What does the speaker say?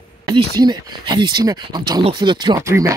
Have you seen it? Have you seen it? I'm trying to look for the 3-on-3 man.